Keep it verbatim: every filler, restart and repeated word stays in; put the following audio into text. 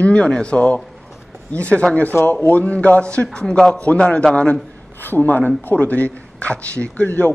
뒷면에서 이 세상에서 온갖 슬픔과 고난을 당하는 수많은 포로들이 같이 끌려.